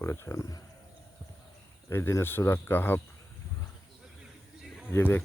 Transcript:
করেছেন। এই দিনে সূরা কাহাফ যে।